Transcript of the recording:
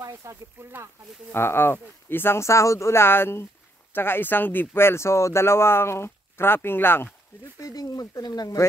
Oo. Isang sahod ulan, tsaka isang deep well. So, dalawang cropping lang. Hindi pwedeng magtanim ng mais.